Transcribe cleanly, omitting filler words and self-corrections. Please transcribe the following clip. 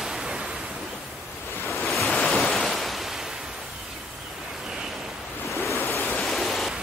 (no speech)